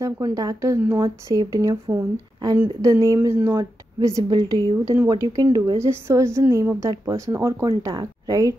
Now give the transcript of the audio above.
Contact is not saved in your phone and the name is not visible to you, then what you can do is just search the name of that person or contact, right?